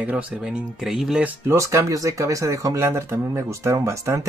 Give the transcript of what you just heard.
Negro se ven increíbles. Los cambios de cabeza de Homelander también me gustaron bastante.